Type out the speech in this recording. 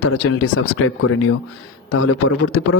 তারা চ্যানেলটি সাবস্ক্রাইব করে নিও। তাহলে পরবর্তী।